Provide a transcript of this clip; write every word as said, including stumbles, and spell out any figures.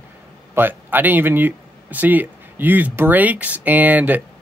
But I didn't even u-, see, use brakes and